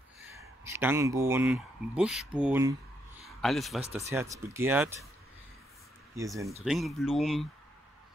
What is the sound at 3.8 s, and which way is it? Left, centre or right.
Speech, centre.